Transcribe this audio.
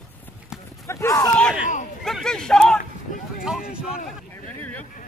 Good D, Sean! Good D, Sean! I told you, Sean. Hey, right here, yo.